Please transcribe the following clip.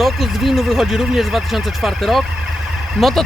Roku. Z WIN-u wychodzi również 2004 rok. Moto.